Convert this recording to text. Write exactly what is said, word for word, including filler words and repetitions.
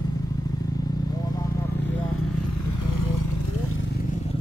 Arlanda fyra nittonhundraåttiotvå.